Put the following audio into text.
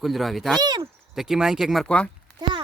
Кольорові, так? Такі маленькі, як Марко? Так.